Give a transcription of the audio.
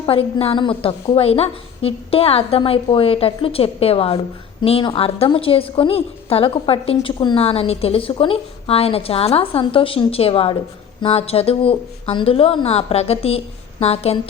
పరిజ్ఞానము తక్కువైనా ఇట్టే అర్థమైపోయేటట్లు చెప్పేవాడు. నేను అర్థము చేసుకొని తలకు పట్టించుకున్నానని తెలుసుకొని ఆయన చాలా సంతోషించేవాడు. నా చదువు, అందులో నా ప్రగతి నాకెంతో.